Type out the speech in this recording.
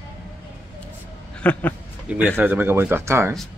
Y mira, esta también qué bonita está, ¿eh?